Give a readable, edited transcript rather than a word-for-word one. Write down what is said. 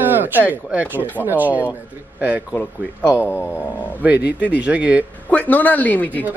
Eccolo qua. Oh, eccolo qui. Oh, vedi, ti dice che non ha limiti.